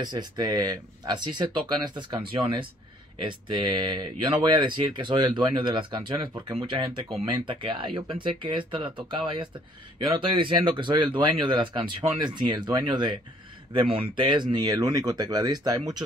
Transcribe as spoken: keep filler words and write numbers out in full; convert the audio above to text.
Este, así se tocan estas canciones. Este, yo no voy a decir que soy el dueño de las canciones porque mucha gente comenta que, ah, yo pensé que esta la tocaba y esta. Yo no estoy diciendo que soy el dueño de las canciones, ni el dueño de, de Montez, ni el único tecladista. Hay muchos.